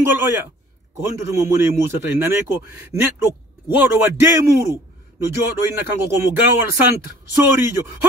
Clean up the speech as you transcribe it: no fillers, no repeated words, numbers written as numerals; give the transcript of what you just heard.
Ngol oya. Ko honto tuma mone muusata en? Nane ko neɗɗo wowɗo wa deemuuru no jooɗo inna kanko ko mo Gaawal centre, sooriijo.